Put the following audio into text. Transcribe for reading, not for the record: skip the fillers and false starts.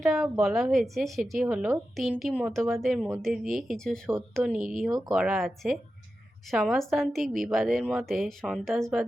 যেটা বলা হয়েছে সেটি হলো, তিনটি মতবাদের মধ্যে দিয়ে কিছু সত্য নিরীহ করা আছে। সমাজতান্ত্রিক বিবাদের মতে সন্ত্রাসবাদ।